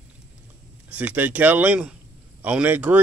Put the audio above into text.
6-8 Catalina on that grill.